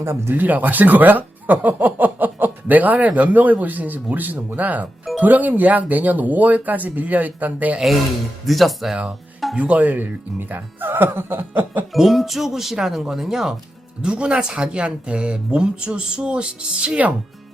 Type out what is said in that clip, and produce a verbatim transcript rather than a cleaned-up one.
상담 늘리라고 하신 거야? 내가 하루에 몇 명을 보시는지 모르시는구나. 도령님 예약 내년 오월까지 밀려있던데 에이, 늦었어요. 유월입니다. 몸주굿이라는 거는요, 누구나 자기한테 몸주 수호 신령.